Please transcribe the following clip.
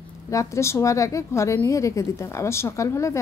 রাত্রে শোয়ার আগে ঘরে নিয়ে রেখে দিতাম, আবার সকাল হলে।